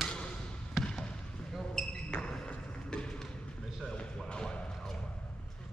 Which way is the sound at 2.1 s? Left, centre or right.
Left.